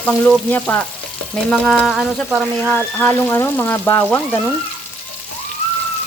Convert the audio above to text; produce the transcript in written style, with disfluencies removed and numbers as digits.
Pangloob niya pa. May mga ano siya, para may halong ano, mga bawang, ganun.